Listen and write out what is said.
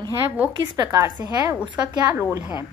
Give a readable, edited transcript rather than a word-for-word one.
है वो किस प्रकार से है, उसका क्या रोल है।